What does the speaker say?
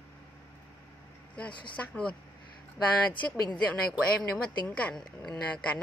Rất là xuất sắc luôn. Và chiếc bình rượu này của em nếu mà tính cả cả.